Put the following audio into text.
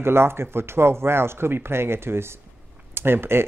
Golovkin for 12 rounds could be playing into his